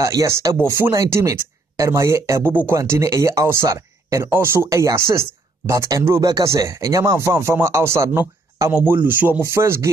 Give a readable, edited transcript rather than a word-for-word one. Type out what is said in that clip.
Yes, ɛbɔ full 90 minutes ɛde ma yɛ ɛbobo kwanti ne ɛyɛ Al Sadd and also ɛyɛ assist, but ɛnuro bɛka sɛ ɛnyɛma nfa nfama Al Sadd no ama mo lose wɔn first game.